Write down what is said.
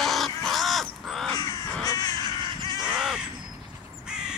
(no speech)